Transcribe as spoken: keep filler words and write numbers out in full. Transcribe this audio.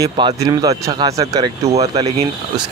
ये पाँच दिन में तो अच्छा खासा करेक्ट हुआ था, लेकिन उस।